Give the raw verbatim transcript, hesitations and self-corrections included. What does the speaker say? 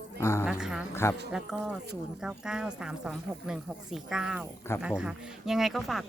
อ่า นะคะ ครับ แล้วก็ ศูนย์ เก้า เก้า สาม สอง หก หนึ่ง หก สี่ เก้า ครับผม นะคะ ยังไงก็ฝาก